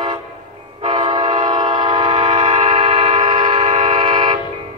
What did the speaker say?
(no speech)